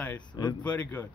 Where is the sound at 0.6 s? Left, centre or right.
Centre.